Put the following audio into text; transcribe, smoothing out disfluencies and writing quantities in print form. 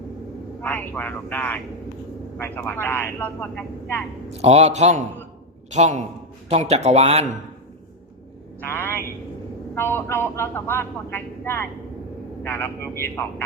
สามารถชวนอารมณ์ได้ ไปสวรรค์ได้ เราถอดการคิดได้ อ๋อท่องจักรวาล ใช่ เราสามารถถอดการคิดได้ แต่เราคือมีสอง